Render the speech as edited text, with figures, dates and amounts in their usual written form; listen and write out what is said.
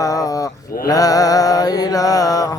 লা ইলাহা।